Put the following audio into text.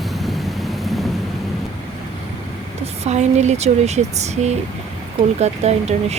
তো ফাইনালি চলে এসেছি কলকাতা ইন্টারন্যাশনাল।